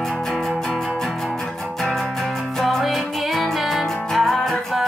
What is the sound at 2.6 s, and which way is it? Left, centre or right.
Music, centre.